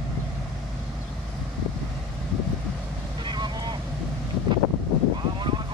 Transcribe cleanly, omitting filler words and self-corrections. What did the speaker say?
Vamos. Vamos.